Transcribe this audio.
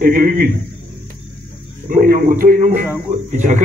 Ebyo bibiri, kumanya ngu toine omushango, ekyakabiri.